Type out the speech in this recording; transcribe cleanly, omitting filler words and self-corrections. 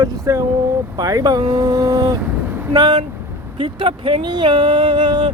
주세요. 바이바이. 난 피터팬이야.